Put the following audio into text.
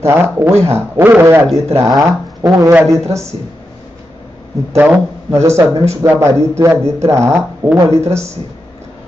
Ou errar. Ou é a letra A ou é a letra C. Então, nós já sabemos que o gabarito é a letra A ou a letra C.